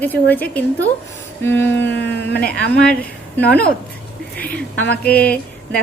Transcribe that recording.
কিছু হয়েছে, কিন্তু মানে আমার ননদ আমাকে।